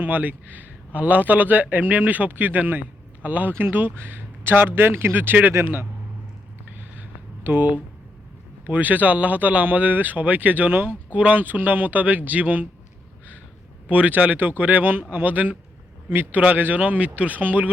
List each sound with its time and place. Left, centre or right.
0.0 s speech: right
7.4 s speech: right
13.8 s speech: right